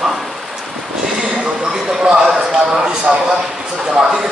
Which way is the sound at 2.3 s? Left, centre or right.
Centre.